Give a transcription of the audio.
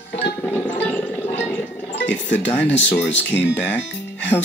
If the dinosaurs came back, how